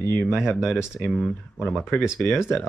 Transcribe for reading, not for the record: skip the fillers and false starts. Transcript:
You may have noticed in one of my previous videos that